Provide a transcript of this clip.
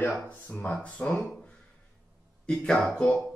S Maxom i kako.